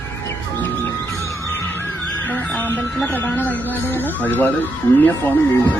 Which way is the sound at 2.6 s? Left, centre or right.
Left.